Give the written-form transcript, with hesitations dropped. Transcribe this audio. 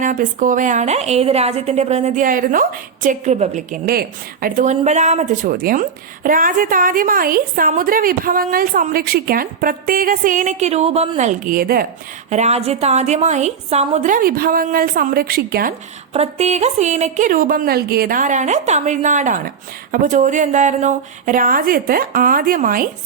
പിസ്കോവയാണ്. ഏത് രാജ്യത്തിന്റെ പ്രതിനിധിയായിരുന്നു? ചെക്ക് റിപ്പബ്ലിക്കിന്റെ. അടുത്ത ഒൻപതാമത്തെ ചോദ്യം, രാജ്യത്താദ്യമായി സമുദ്ര വിഭവങ്ങൾ സംരക്ഷിക്കാൻ പ്രത്യേക സേനയ്ക്ക് രൂപം നൽകിയത്? രാജ്യത്താദ്യമായി സമുദ്ര വിഭവങ്ങൾ സംരക്ഷിക്കാൻ പ്രത്യേക സേനയ്ക്ക് രൂപം നൽകിയത് ആരാണ്? തമിഴ്നാടാണ്. അപ്പോൾ ചോദ്യം എന്തായിരുന്നു? രാജ്യത്ത് ആദ്യമായി